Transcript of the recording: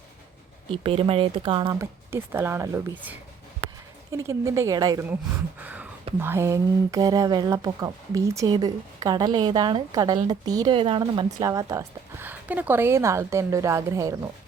ഈ പെരുമഴയത്ത് കാണാൻ പറ്റിയ സ്ഥലമാണല്ലോ ബീച്ച്. എനിക്കെന്തിന്റെ കേടായിരുന്നു, ഭയങ്കര വെള്ളപ്പൊക്കം. ബീച്ച് ഏത്, കടലേതാണ്, കടലിന്റെ തീരം ഏതാണെന്ന് മനസ്സിലാവാത്ത അവസ്ഥ. പിന്നെ കുറേ നാളത്തെ എന്റെ ഒരു ആഗ്രഹമായിരുന്നു.